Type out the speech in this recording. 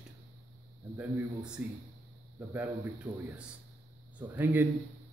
And then we will see the battle victorious. So hang in.